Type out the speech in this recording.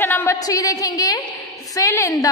Number 3 देखेंगे, fill in the